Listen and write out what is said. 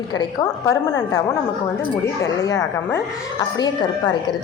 கிடைக்கும். பர்மனெண்ட்டாகவும் நமக்கு வந்து முடி வெள்ளையாக ஆகாமல் அப்படியே கருப்பாக இருக்கிறது.